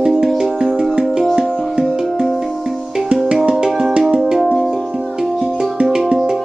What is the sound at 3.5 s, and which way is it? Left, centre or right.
Music, centre.